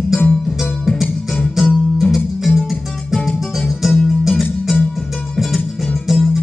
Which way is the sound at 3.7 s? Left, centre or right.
Centre.